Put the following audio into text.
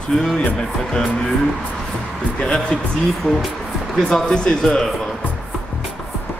Il a même fait un mur de graffiti pour présenter ses œuvres.